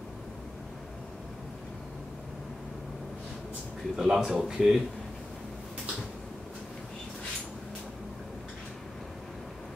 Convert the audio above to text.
Okay, the lungs are okay.